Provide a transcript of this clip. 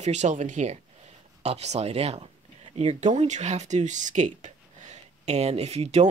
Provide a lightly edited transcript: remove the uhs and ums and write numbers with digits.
Yourself in here, upside down. And you're going to have to escape. And if you don't